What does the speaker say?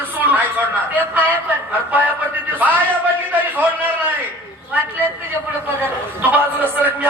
सोडून. नाही सोडणार. ते पाया पड. अरे पाया पडते ते. पाया पडली तरी सोडणार नाही. वाटलं तुझ्या पुढे पदर. तू बाजूला सरक, मी.